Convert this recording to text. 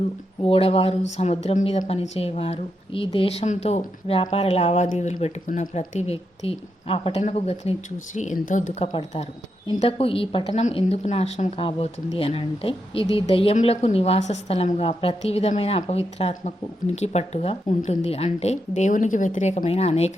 ఓడవారు, సముద్రం మీద పనిచేయవారు, ఈ దేశంతో వ్యాపార లావాదేవీలు పెట్టుకున్న ప్రతి వ్యక్తి ఆ పట్టణపు గతిని చూసి ఎంతో దుఃఖపడతారు. ఇంతకు ఈ పట్టణం ఎందుకు నాశనం కాబోతుంది అని అంటే, ఇది దయ్యములకు నివాస స్థలముగా, ప్రతి విధమైన అపవిత్రాత్మకు ఉనికి పట్టుగా ఉంటుంది. అంటే దేవునికి వ్యతిరేకమైన అనేక